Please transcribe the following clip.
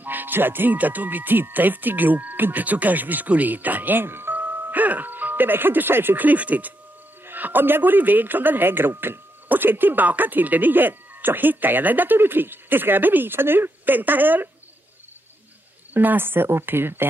Så jag tänkte att om vi tittar efter gropen så kanske vi skulle hitta hem. Det verkar inte särskilt klyftigt. Om jag går iväg från den här gropen och sen tillbaka till den igen så hittar jag den naturligtvis. Det ska jag bevisa nu. Vänta här. Nasse och Puh.